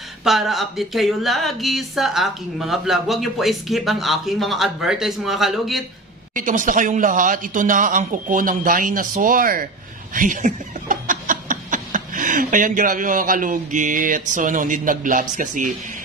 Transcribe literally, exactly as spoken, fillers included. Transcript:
Para update kayo lagi sa aking mga vlog. Huwag niyo po skip ang aking mga advertise, mga kalugit. Kamusta kayong lahat? Ito na ang kuko ng dinosaur. Ayan. Ayan, grabe mga kalugit. So, no need na gloves kasi.